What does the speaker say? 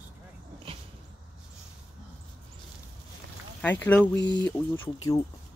Hi, Chloe. Oh, you're so cute.